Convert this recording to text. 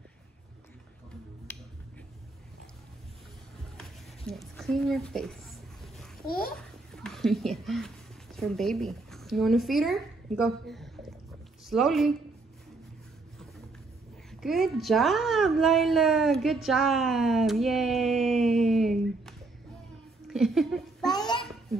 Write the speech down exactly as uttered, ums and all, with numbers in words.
Let's clean your face. Yeah. It's her baby. You wanna feed her? Go. Slowly. Good job, Lila. Good job. Yay. Bye.